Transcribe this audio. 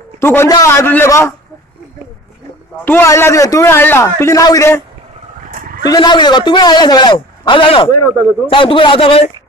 तूं खंयच्या हातूंतले गो? तूं हाडला तुवें, तुवें हाडला. तुजें नांव कितें? तुजें नांव कितें गो? तुवें हाडला सगळ्यांक, हांव जाणा. सांग, तुका रावता खंय?